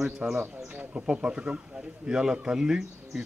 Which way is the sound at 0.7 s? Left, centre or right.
Right.